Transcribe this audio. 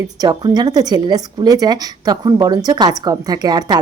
যখন জানো তো ছেলেরা স্কুলে যায় তখন বরঞ্চ কাজ কম থাকে, আর তার।